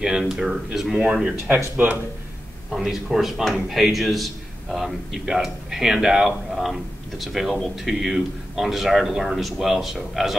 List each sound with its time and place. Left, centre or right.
0.0 s speech: centre
1.8 s speech: right
2.7 s a man's voice: centre